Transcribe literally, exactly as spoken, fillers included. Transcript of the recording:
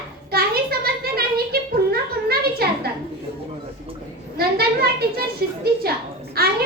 काही समजले नाही की पुन्हा पुन्हा विचारतात. नंदनवार टीचर शिस्तीच्या आहे.